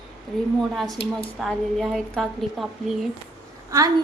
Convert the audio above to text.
तर ही मोड अशी मस्त आलेली आहेत, काकडी कापली आहे आणि.